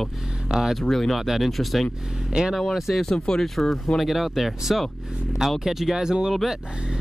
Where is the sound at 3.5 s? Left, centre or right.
Centre.